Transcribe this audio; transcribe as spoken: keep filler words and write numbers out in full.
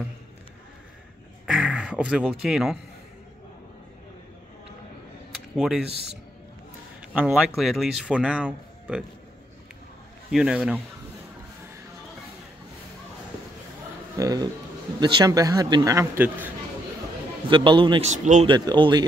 Of the volcano, what is unlikely, at least for now, but you never know. Uh, the chamber had been emptied. The balloon exploded, all the